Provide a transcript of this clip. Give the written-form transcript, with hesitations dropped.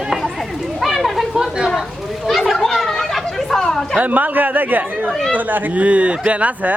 এই মাল খায় দেখে। ই পেন আছে।